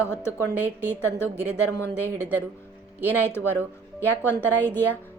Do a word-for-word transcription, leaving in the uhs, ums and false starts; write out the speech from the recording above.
ಹೊತ್ತುಕೊಂಡೇ tea ತಂದು ಗಿರಿಧರ್ ಮುಂದೆ ಹಿಡಿದರು. ಏನಾಯ್ತು ವರು? ಯಾಕ್ ಒಂಥರಾ ಇದೀಯಾ?